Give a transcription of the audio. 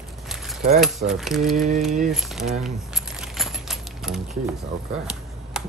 Okay, so keys and keys, okay.